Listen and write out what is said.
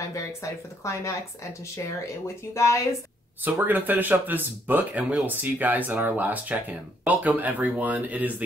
I'm very excited for the climax and to share it with you guys. So we're going to finish up this book and we will see you guys in our last check-in. Welcome everyone. It is the